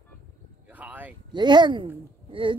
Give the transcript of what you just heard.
Rồi. Vậy hen.